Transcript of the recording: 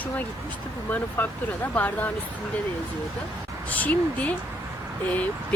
Hoşuma gitmişti. Bu manufakturada bardağın üstünde de yazıyordu. Şimdi.